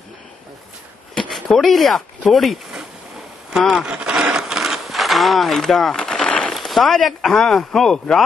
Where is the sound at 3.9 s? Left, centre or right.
Right; by 5.9 s centre.